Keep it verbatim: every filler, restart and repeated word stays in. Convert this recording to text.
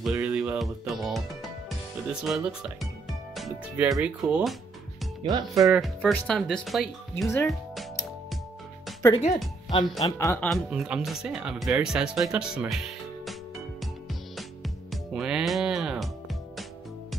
Really well with the wall, but this is what it looks like. Looks very cool. You know what? For first time Displate user, pretty good. I'm I'm I'm I'm just saying, I'm a very satisfied customer. Wow.